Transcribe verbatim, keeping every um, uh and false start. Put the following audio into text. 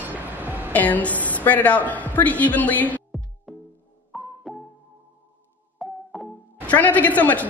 And spread it out pretty evenly. Try not to get so much